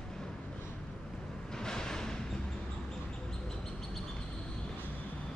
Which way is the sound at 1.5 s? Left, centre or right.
Centre.